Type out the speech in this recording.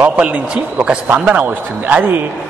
లోపల నుంచి ఒక స్పందన వస్తుంది. అది.